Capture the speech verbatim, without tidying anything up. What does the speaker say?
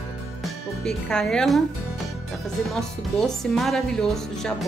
Vou picar ela para fazer nosso doce maravilhoso de abóbora.